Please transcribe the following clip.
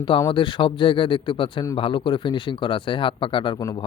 কিন্তু আমাদের সব জায়গায় দেখতে পাচ্ছেন ভালো করে ফিনিশিং করা আছে, হাত পা কাটার কোনো ভয়।